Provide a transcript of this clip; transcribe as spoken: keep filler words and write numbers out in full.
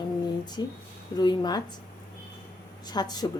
আমি নিয়েছি রুই মাছ সাতশো।